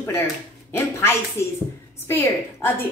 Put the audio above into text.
Jupiter in Pisces, Spirit of the